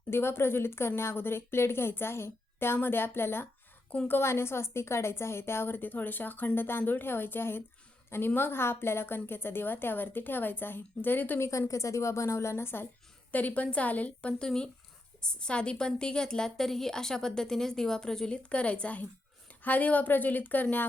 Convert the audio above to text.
दिवा प्रज्वलित करण्या अगोदर एक प्लेट घ्यायचा आहे. त्यामध्ये आपल्याला कुंकवाने स्वस्तिक काढायचं आहे. त्यावरती थोडेसे अखंड तांदूळ ठेवायचे आहेत आणि मग हा आपल्याला कणकेचा दिवा त्यावरती ठेवायचा आहे. जरी तुम्ही कणकेचा दिवा बनवला नसाल तरी पण चालेल, पण तुम्ही साधी पंती घेतला तरीही अशा पद्धतीनेच दिवा प्रज्वलित करायचा आहे. हा दिवा प्रज्वलित करण्या